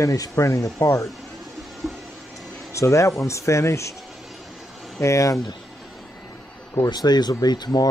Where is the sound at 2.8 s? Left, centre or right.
Left.